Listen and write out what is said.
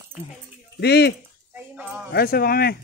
Di! Ayos na ba kami?